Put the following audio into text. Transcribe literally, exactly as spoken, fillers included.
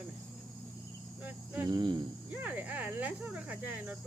อืม ရတယ်အဲ့လမ်းလျှောက်တဲ့ခါကျရင်တော့။